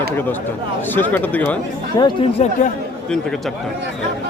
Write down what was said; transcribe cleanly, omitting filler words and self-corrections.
থেকে 10টা। শেষ কটার দিকে হয়? শেষ 3-4টা। 3 থেকে 4টা।